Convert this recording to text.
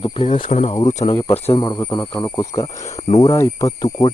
ಪ್ಲೇಯರ್ಸ್ಗಳನ್ನು ಅವರು ಚೆನ್ನಾಗಿ ಪರ್ಚೇಸ್ ಮಾಡಬೇಕು ಅನ್ನೋ ಕಾರಣಕ್ಕೋಸ್ಕರ 120 ಕೋಟಿ.